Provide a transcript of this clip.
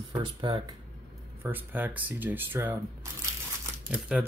First pack, CJ Stroud. If that